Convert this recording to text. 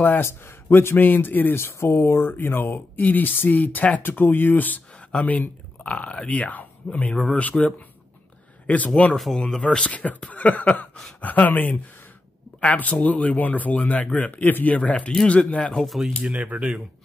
Class, which means it is for, you know, EDC tactical use. I mean, yeah, I mean, reverse grip. It's wonderful in the verse grip. I mean, absolutely wonderful in that grip. If you ever have to use it in that, hopefully you never do.